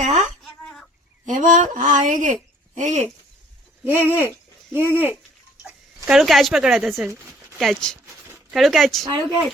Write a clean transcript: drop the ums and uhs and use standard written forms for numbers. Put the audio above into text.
हा? हे बघ, हा, हे घे, हे घे, घे घे घे घे. काळू, कॅच पकड आता. चल, कॅच काळू, कॅच. काळू, कॅच.